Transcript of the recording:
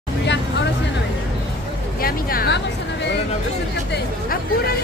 Ya, ahora sí, Anabel. Ya, amiga. Vamos, Anabel, acércate. Apúrale.